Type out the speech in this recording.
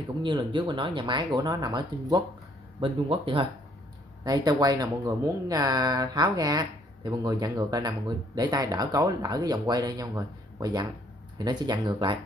Cũng như lần trước mình nói, nhà máy của nó nằm ở Trung Quốc, bên Trung Quốc thì thôi. Đây tay quay là mọi người muốn tháo ra thì mọi người vặn ngược lại nè, mọi người để tay đỡ cối, đỡ cái vòng quay đây nha mọi người, quay vặn thì nó sẽ vặn ngược lại.